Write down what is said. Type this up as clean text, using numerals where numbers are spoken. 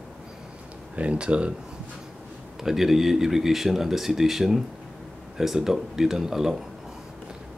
And I did a irrigation under sedation, as the dog didn't allow.